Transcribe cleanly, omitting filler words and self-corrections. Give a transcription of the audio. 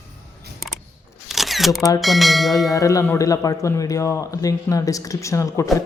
ಇದು part 1 video. ಯಾರೆಲ್ಲ ನೋಡಿಲ್ಲ ಪಾರ್ಟ್ 1 ವಿಡಿಯೋ, ಲಿಂಕ್ನ ಡಿಸ್ಕ್ರಿಪ್ಷನಲ್ಲಿ ಕೊಟ್ಟಿರ್ತೀನಿ.